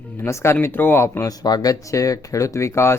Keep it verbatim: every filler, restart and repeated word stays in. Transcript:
નમસ્કાર મિત્રો, આપનું સ્વાગત છે ખેડૂત વિકાસ.